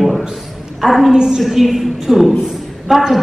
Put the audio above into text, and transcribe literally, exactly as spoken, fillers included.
Works, administrative tools, but.